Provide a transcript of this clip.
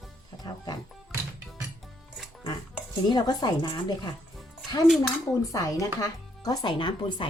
เท่าๆกัน อ่ะทีนี้เราก็ใส่น้ำเลยค่ะ ถ้ามีน้ำปูนใสนะคะ ก็ใส่น้ำปูนใส